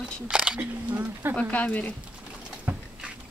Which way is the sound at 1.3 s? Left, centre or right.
Left.